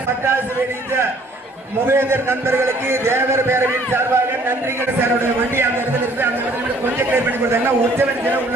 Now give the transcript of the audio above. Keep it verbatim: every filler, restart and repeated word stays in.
பட்டாசு வெடித்த முவேந்தர் நண்பர்களுக்கு தேவர் பேரவையின் சார்பாக நன்றிகள். சாருடைய வண்டி அந்த இடத்துல இருந்து அந்த இடத்துல கொஞ்சம் கிளியர் பண்ணி கொடுத்தாங்கன்னா உற்சவ.